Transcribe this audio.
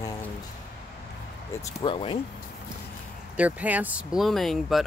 And it's growing. They're past blooming, but